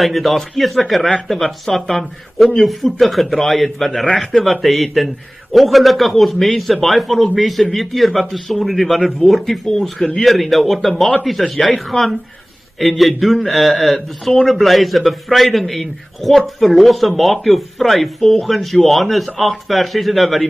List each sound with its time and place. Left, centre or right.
0.0 s speech: centre